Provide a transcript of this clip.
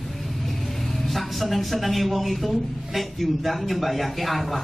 Sak seneng-senenge wong itu nek diundang nyembayangke arwah.